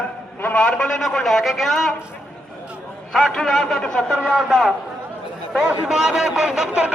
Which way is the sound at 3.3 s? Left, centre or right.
Centre.